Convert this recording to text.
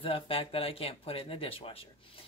The fact that I can't put it in the dishwasher.